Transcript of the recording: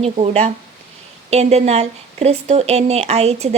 അറിഞ്ഞുകൂടാ. എന്തെന്നാൽ ക്രിസ്തു എന്നെ അയച്ചത്.